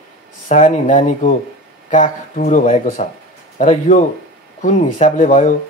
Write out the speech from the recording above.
सानी नानीको काख टुरो भएको छ र यो कुन हिसाबले भयो?